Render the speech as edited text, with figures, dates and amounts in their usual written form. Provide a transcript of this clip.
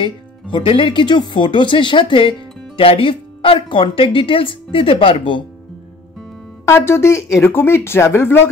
হোটেলের কিছু ফটোসের সাথে ট্যারিফ আর কন্ট্যাক্ট ডিটেলস দিতে পারবো। আর যদি এরকমই ট্রাভেল ব্লগ